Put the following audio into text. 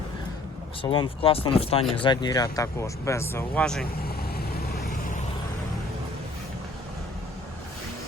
Салон в класному стані, задній ряд також без зауважень.